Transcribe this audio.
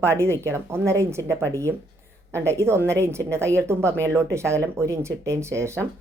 പടി വയ്ക്കണം. 1.5 ഇഞ്ചിന്റെ പടിയും ഉണ്ട്. ഇത് 1.5 ഇഞ്ചിന്റെ തയ്യൽ തുമ്പ മേളിലോട്ട് ശകലം 1 ഇഞ്ച് ഇട്ടതിന് ശേഷം.